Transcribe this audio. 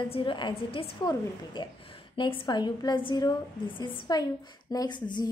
0 as it is, 4 will be there. Next 5 plus 0, this is 5. Next 0.